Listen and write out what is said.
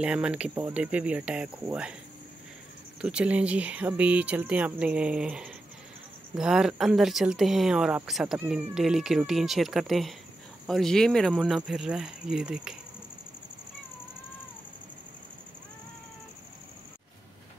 Lemon के पौधे पे भी अटैक हुआ है। तो चलें जी, अभी चलते हैं अपने घर अंदर चलते हैं और आपके साथ अपनी डेली की रूटीन शेयर करते हैं। और ये मेरा मुन्ना फिर रहा है, ये देखें।